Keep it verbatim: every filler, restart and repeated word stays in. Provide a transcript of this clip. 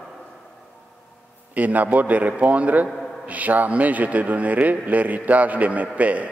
Et Naboth de répondre, jamais je te donnerai l'héritage de mes pères.